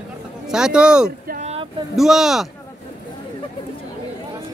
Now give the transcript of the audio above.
Satu, dua.